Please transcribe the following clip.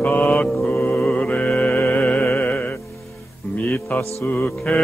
隠れ満たす。